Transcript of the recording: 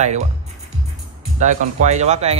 Đúng không ạ? Đây còn quay cho bác anh.